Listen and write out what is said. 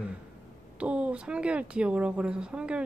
또 3개월 뒤에 오라 그래서 3개월.